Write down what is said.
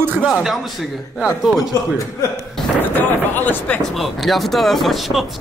Goed gedaan. Moest je anders zingen? Ja, Toortje, goeie. Vertel even alle specs, bro. Ja, vertel even. Hoeveel shots?